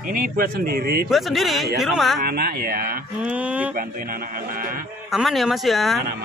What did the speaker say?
Ini buat sendiri. Buat sendiri ya, di rumah? Anak ya. Dibantuin anak-anak. Aman ya Mas ya? Aman.